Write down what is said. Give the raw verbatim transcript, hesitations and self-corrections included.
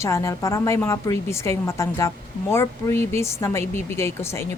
Channel para may mga freebies kayong matanggap. More freebies na maibibigay ko sa inyo.